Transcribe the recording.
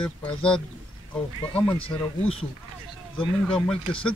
په آزاد او په امن سره اوسو. زمونږ ملک څه.